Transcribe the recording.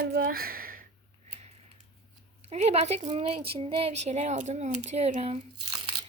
Galiba. Arkadaşlar, ben sürekli bunların içinde bir şeyler olduğunu unutuyorum.